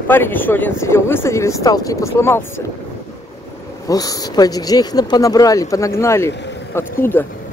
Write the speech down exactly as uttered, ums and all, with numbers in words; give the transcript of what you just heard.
Парень еще один сидел, высадили, встал, типа сломался. Господи, где их понабрали, понагнали? Откуда?